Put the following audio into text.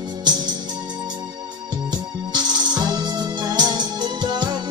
I used to thank the Lord.